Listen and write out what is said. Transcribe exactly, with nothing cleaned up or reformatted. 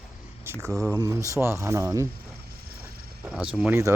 지금 수확하는 아주머니들.